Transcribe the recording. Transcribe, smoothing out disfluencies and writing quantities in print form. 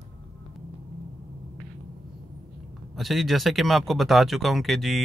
अच्छा जी, जैसे कि मैं आपको बता चुका हूँ कि जी।